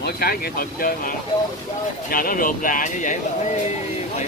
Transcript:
Mỗi cái nghệ thuật chơi mà nhờ nó rườm rà như vậy mình thấy.